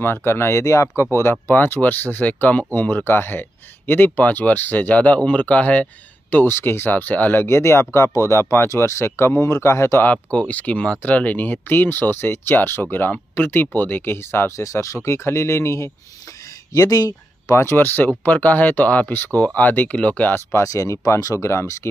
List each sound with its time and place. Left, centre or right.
0.0 s speech: left
1.3 s speech: left
6.3 s speech: left
7.4 s speech: left
10.0 s speech: centre; by 15.9 s left
16.7 s speech: left
17.6 s speech: left
20.5 s speech: left